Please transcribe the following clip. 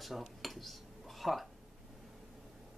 It's hot.